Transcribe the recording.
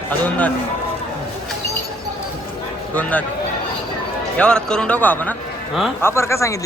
हा दोन दात आहे. दोन दात आहे. व्यवहारात करून टाकू आपण हा. हा. ऑफर का सांगितली?